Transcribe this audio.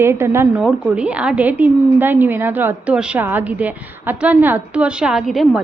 ಡೇಟನ್ನು ನೋಡ್ಕೊಳ್ಳಿ. ಆ ಡೇಟಿಂದ ನೀವೇನಾದರೂ 10 ವರ್ಷ ಆಗಿದೆ ಅಥವಾ 10 ವರ್ಷ ಆಗಿದೆ.